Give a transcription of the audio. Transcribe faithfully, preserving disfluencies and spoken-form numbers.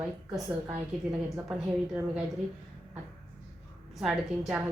कसं काय कितीला घेतलं, पण हे हीटर मी काहीतरी साडेतीन चार.